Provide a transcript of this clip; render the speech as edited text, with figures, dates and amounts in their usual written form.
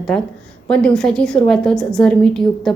पण दिवसाची सुरुवातच जर मीठयुक्त.